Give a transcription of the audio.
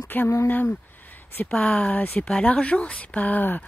À mon âme. C'est pas l'argent, c'est pas.